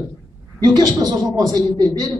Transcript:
E o que as pessoas não conseguem entender,